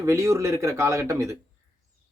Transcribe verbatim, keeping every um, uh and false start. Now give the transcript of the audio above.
வெளியூரில் இருக்கிற காலகட்டம் இது.